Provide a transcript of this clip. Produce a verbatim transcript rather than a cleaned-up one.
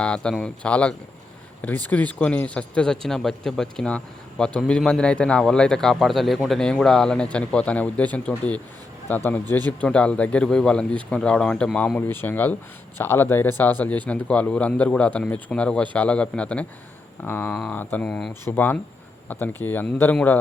అతను చాలా రిస్క్ తీసుకొని సస్తే చచ్చినా బతికితే బతికినా వా తొమ్మిది మందిని అయితే నా వల్ల అయితే కాపాడతా, లేకుంటే నేను కూడా అలానే చనిపోతానే ఉద్దేశంతో అతను జేసీబీతో వాళ్ళ దగ్గరికి పోయి వాళ్ళని తీసుకొని రావడం అంటే మామూలు విషయం కాదు. చాలా ధైర్య సాహసాలు చేసినందుకు వాళ్ళ ఊరందరూ కూడా అతను మెచ్చుకున్నారు. ఒక శాలువా కప్పిన అతనే అతను శుభాన్. అతనికి అందరం కూడా.